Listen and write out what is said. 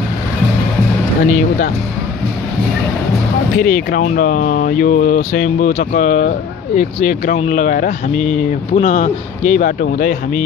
अनि उता फेरि एक राउन्ड यो स्वयम्भू चक्कर एक राउन्ड लगाएर हामी पुनः यही बाटो हुँदै हामी।